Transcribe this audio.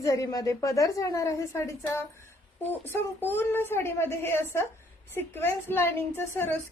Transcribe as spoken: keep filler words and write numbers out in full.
जरीमध्ये पदर जाणार आहे साडीचा. पू- संपूर्ण साडीमध्ये हे असं सिक्वेन्स लाइनिंगचं.